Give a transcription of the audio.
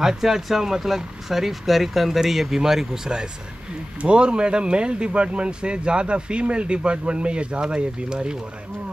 अच्छा अच्छा मतलब शरीफ घर के अंदर ही ये बीमारी घुस रहा है सर। और madam, male department से ज़्यादा फीमेल डिपार्टमेंट में ये ज़्यादा ये बीमारी हो रहा है।